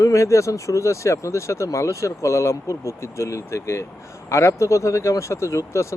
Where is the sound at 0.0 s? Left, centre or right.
Left.